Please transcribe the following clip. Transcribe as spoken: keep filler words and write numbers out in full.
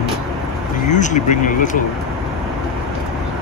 They usually bring you a little.